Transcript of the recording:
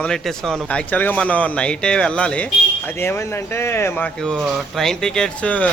మొదలెట్టేస్తాం. యాక్చువల్గా మనం నైటే వెళ్ళాలి. అది ఏమైందంటే మాకు ట్రైన్ టికెట్స్